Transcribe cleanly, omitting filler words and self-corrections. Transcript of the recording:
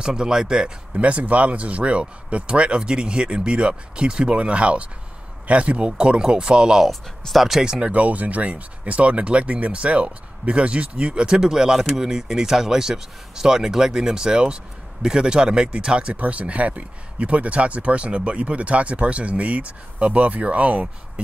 Something like that. Domestic violence is real. The threat of getting hit and beat up keeps people in the house, has people, quote unquote, fall off, stop chasing their goals and dreams, and start neglecting themselves. Because you typically a lot of people in these toxic relationships start neglecting themselves because they try to make the toxic person happy. You put the toxic person above, you put the toxic person's needs above your own, and